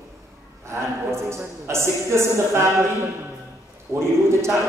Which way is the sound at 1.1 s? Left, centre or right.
Right.